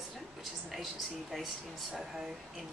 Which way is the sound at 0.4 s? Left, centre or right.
Centre.